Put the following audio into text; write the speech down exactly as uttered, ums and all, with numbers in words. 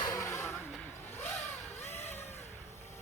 그럴 만한 이유는 있어요.